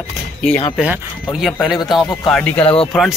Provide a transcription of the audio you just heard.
ये यहाँ पे है। और ये पहले बताऊँ आपको कार्डी का लगा हुआ फ्रंट।